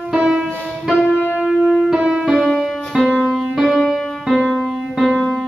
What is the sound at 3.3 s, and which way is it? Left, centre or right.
Music, centre.